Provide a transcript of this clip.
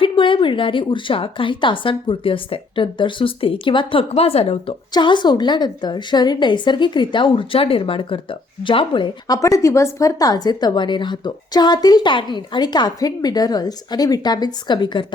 कॅफीनमुळे मिळणारी ऊर्जा काही तासांपुरती असते, नंतर सुस्ती किंवा थकवा जाणवतो. चहा सोडल्यानंतर शरीर नैसर्गिकरित्या ऊर्जा निर्माण करतं, ज्यामुळे आपण दिवसभर ताजे तवाने राहतो. चहातील टॅनिन आणि कॅफीन मिनरल्स आणि विटॅमिन्स कमी करतात.